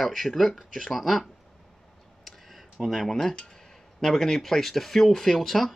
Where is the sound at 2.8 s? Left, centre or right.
Centre.